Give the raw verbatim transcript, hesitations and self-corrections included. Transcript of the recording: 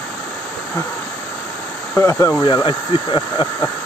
Muya laisi.